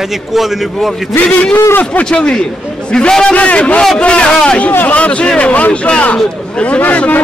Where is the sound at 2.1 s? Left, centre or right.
Left.